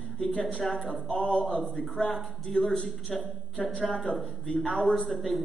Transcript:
He kept track of all of the crack dealers. He kept track of the hours that they